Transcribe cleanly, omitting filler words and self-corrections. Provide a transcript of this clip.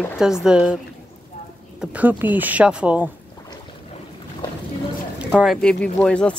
Does the poopy shuffle. All right, baby boys, let's